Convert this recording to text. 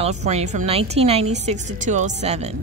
California from 1996 to 2007.